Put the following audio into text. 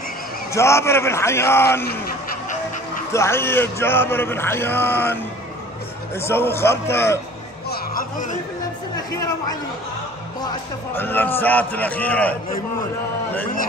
جابر بن حيان، تحية جابر بن حيان يسوي خبطة. اللمسة الأخيرة أبو علي، اللمسات الأخيرة. ليمون. ليمون.